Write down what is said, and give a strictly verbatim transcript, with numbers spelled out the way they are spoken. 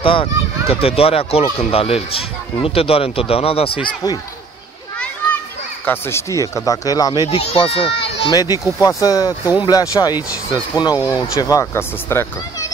Da, că te doare acolo când alergi. Nu te doare întotdeauna, dar să-i spui. Ca să știe că dacă e la medic, poate să, medicul poate să te umble așa aici, să spună un ceva ca să-ți treacă.